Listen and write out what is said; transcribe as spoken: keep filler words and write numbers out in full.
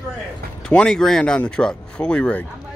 twenty grand on the truck, fully rigged.